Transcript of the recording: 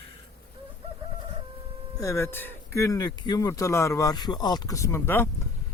Evet, günlük yumurtalar var şu alt kısmında.